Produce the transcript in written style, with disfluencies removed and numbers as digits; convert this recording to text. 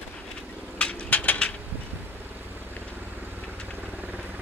(no speech)